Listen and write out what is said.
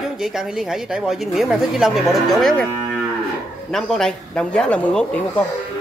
Chú anh chị cần thì liên hệ với trại bò Vinh Nguyễn mang thích Vĩnh Long này, bò đực chỗ béo nha. 5 con này đồng giá là 14 triệu một con.